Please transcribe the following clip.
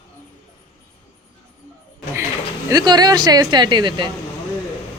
ഇത് കുറേ വർഷമായോ സ്റ്റാർട്ട് ചെയ്തിട്ട്?